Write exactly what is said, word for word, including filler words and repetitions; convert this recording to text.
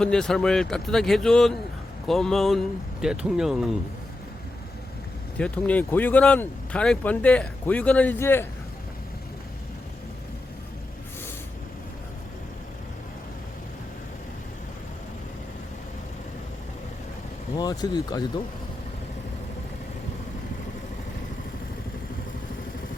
내 삶을 따뜻하게 해준 고마운 대통령. 대통령의 고유권한 탄핵 반대 고유권한 이제. 와, 저기까지도.